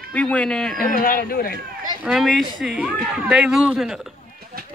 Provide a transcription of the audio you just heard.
We winning. Let me see. They losing.